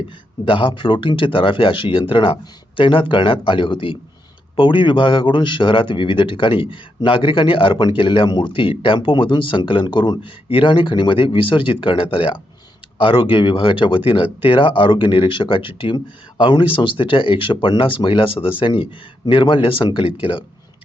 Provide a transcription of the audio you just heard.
10 फ्लोटिंगचे तराफे अशी यंत्रणा तैनात करण्यात आली होती. पौडी विभागाकडून शहरात विविध ठिकाणी नागरिकांनी अर्पण केलेल्या मूर्ती टेम्पोमधून संकलन करून इराणी खणीमध्ये विसर्जित करण्यात आल्या. आरोग्य विभागाच्या वतीनं 13 आरोग्य निरीक्षकाची टीम, अवनी संस्थेच्या 150 महिला सदस्यांनी निर्माल्य संकलित केलं.